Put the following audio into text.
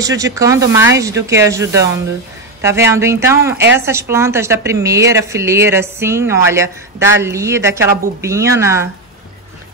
Prejudicando mais do que ajudando. Tá vendo? Então, essas plantas da primeira fileira, assim, olha, dali, daquela bobina.